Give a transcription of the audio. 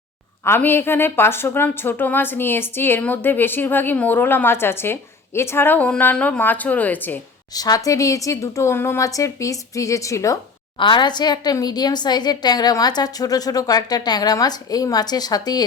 আমি এখানে 500 গ্রাম ছোটো মাছ নিয়ে এসেছি। এর মধ্যে বেশিরভাগই মোরলা মাছ আছে, এছাড়াও অন্যান্য মাছও রয়েছে। সাথে নিয়েছি দুটো অন্য মাছের পিস ফ্রিজে ছিল, আর আছে একটা মিডিয়াম সাইজের ট্যাংরা মাছ আর ছোট ছোট কয়েকটা ট্যাংরা মাছ এই মাছের সাথেই।